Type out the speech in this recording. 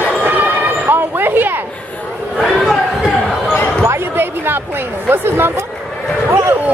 Oh, where he at? Why your baby not playing? What's his number? Oh.